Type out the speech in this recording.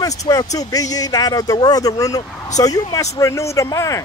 Romans 12:2, be ye not of the world, the renew. So you must renew the mind.